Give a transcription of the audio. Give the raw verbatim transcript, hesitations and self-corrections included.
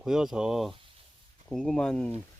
보여서 궁금한.